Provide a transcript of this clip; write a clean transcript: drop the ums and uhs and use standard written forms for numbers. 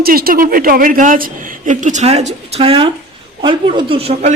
চেষ্টা করবে টবের গাছ একটু ছায়া ছায়া, অল্প রোদ্দুর সকালে।